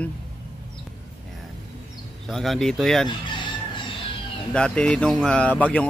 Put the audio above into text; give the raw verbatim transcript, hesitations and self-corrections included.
Ayan. So hanggang dito yan. Dati nung uh, bagyong